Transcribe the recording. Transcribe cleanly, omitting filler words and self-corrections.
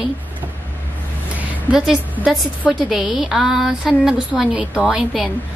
That's it for today. Sana nagustuhan nyo ito. And then,